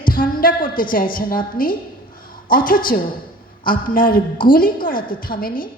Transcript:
ঠান্ডা করতে চাইছেন আপনি, অথচ আপনার গুলি করা তো থামেনি।